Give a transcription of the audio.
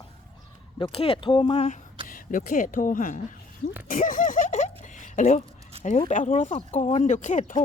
เดี๋ยวเขตโทรมา เดี๋ยวเขตโทรหา เร็วเร็วไปเอาโทรศัพท์ก่อน เดี๋ยวเขตโทร